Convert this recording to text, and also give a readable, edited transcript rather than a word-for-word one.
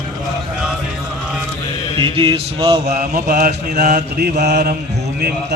इति स्ववामपार्ष्णिना त्रिवारं भूमिं।